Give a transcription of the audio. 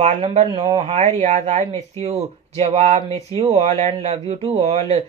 सवाल number 9, hi Riaz, I miss you. जवाब, miss you all and love you to all.